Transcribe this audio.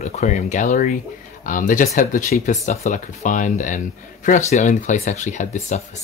Aquarium Gallery. They just had the cheapest stuff that I could find, and pretty much the only place I actually had this stuff for